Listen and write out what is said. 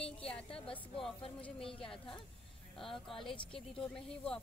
नहीं किया था, बस वो ऑफ़र मुझे मिल गया था। कॉलेज के दिनों में ही वो।